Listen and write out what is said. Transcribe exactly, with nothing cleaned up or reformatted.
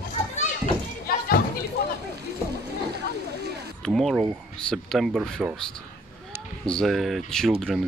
Tomorrow, September first, the children.